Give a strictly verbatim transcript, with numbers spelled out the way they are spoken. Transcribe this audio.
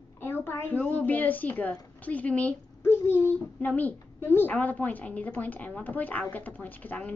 I hope I Who will be the Seeker? Please be me. Please be me. No, me. No, me. I want the points. I need the points. I want the points. I'll get the points because I'm gonna.